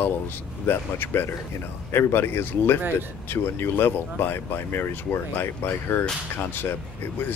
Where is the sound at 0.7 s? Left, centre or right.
Left.